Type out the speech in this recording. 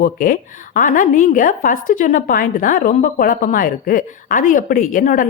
Okay. ஆனா நீங்க first சொன்ன பாயிண்ட் தான் ரொம்ப குழப்பமா இருக்கு. அது எப்படி என்னோட